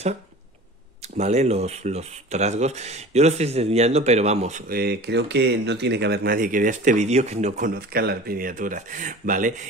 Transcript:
¿Vale? Los trasgos. Yo los estoy enseñando, pero vamos, creo que no tiene que haber nadie que vea este vídeo que no conozca las miniaturas, ¿vale?